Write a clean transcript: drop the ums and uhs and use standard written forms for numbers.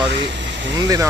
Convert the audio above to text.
అది ఉంది.